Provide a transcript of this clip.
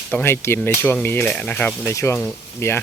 ต้องให้กินในช่วงนี้แหละนะครับ ในช่วงมีอา